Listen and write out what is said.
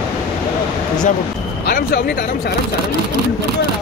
आराम से अवनीत, आराम से, आराम से, आराम से।